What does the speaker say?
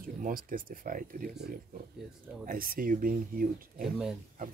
You must testify to the glory of God. Yes, I see you being healed. Eh? Amen.